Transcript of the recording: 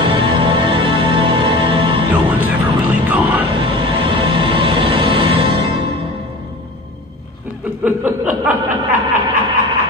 No one's ever really gone.